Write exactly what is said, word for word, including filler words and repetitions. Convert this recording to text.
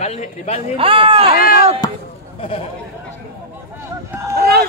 Dibalhin. Ah!